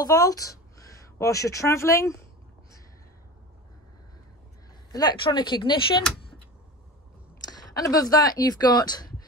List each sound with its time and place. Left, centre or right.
0.0 s a woman's voice: centre
4.9 s speech: centre
7.4 s speech: centre